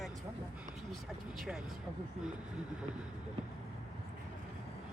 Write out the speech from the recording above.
Отвечать. А за что люди погибли?